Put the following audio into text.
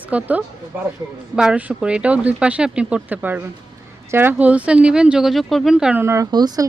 কত? 1200 করে। এটাও দুই পাশে আপনি পড়তে পারবেন। যারা হোলসেল নেবেন যোগাযোগ করবেন, কারণ ওনারা হোলসেল।